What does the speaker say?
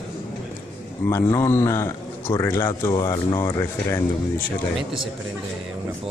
Ma non correlato al no al referendum, dice lei? Certamente se prende una